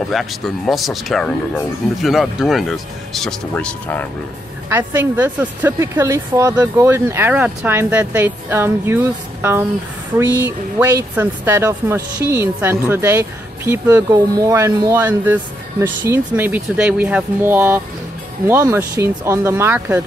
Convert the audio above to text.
Of actually the muscles carrying the load. And if you're not doing this, it's just a waste of time, really. I think this is typically for the golden era time that they used free weights instead of machines. And today people go more and more in these machines. Maybe today we have more machines on the market.